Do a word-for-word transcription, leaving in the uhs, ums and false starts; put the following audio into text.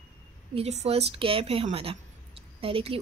ये जो first cap है हमारा डायरेक्टली।